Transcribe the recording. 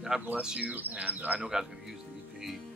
God bless you, and I know God's going to use the EP.